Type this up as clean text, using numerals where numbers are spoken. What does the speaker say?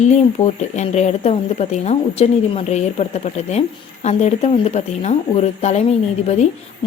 William board என்ற இடத்த வந்து பார்த்திங்கன்னா உச்சநீதிமன்றம் ஏற்படுத்தப்பட்டது. அந்த இடத்த வந்து பார்த்திங்கன்னா ஒரு தலைமை நீதிபதி,